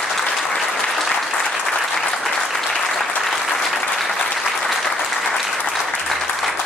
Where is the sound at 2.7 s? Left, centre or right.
Centre.